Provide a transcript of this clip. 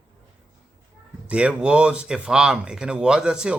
There was a farm, এখানে ওয়াজ আছে।